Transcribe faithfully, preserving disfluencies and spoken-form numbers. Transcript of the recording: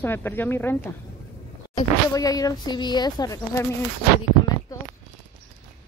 Se me perdió mi renta. Así que voy a ir al C V S a recoger mis medicamentos.